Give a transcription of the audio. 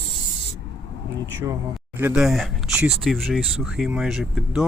Нічого. Виглядає чистий вже і сухий майже піддон.